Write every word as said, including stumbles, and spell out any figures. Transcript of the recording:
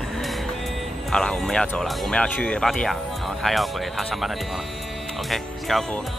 好了，我们要走了，我们要去芭提雅，然后他要回他上班的地方了。OK，careful。